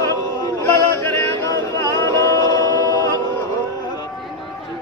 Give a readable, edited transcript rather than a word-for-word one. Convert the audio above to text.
भला करे।